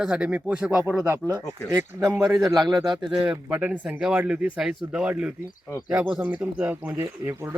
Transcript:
त्यासाठी मी पोषक वापरलं होतं आपलं. एक नंबर रिझल्ट लागला होता. त्याचे बटाट्याची संख्या वाढली होती, साईज सुद्धा वाढली होती. त्यापासून मी तुमचं म्हणजे हे प्रोडक्ट.